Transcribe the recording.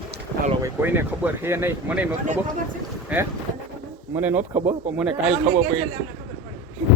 હાલો ભાઈ, કોઈને ખબર છે નહીં, મને નહોતી ખબર. હે, મને નહોતી ખબર, પણ મને કાલ ખબર પડી.